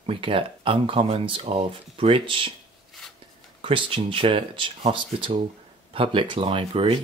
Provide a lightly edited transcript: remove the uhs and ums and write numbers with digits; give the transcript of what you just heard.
We get uncommons of bridge, Christian church, hospital, public library.